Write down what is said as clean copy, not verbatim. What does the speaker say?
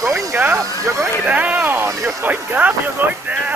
Going up, you're going down, you're going up, you're going down.